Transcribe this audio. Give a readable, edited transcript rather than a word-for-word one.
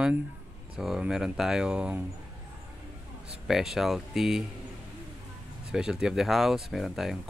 So, meron tayong specialty of the house. Meron tayong